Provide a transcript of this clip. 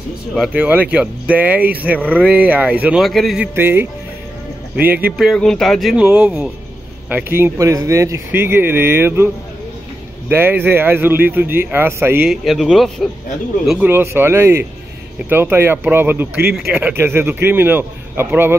Bateu, olha aqui, ó, R$ 10. Eu não acreditei. Vim aqui perguntar de novo. Aqui em Presidente Figueiredo, R$ 10 o litro de açaí. É do grosso? É do grosso. Do grosso, olha aí. Então tá aí a prova do crime, quer dizer, do crime não. A prova.